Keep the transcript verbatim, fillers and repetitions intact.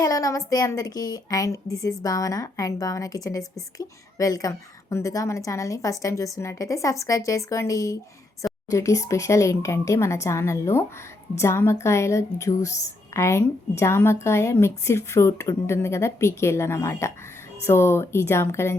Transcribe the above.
Hello నమస్తే అందరికీ and this is Bhavana and Bhavana kitchen రెసిపీస్కి welcome. ముందుగా మన ఛానల్ని ఫస్ట్ టైం చూస్తున్నట్టయితే సబ్స్క్రైబ్ చేసుకోండి. సో డ్యూటీ స్పెషల్ ఏంటంటే మన ఛానల్లో జామకాయల జ్యూస్ అండ్ జామకాయ మిక్స్డ్ ఫ్రూట్ ఉంటుంది కదా, పీకేల్ అనమాట. సో ఈ జామకాయలను.